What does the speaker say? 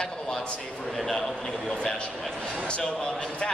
Heck of a lot safer than opening it the old-fashioned way. So, in fact,